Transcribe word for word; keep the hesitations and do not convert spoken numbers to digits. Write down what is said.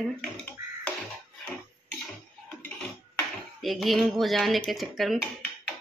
हैं। ये घी में भुजाने के चक्कर में।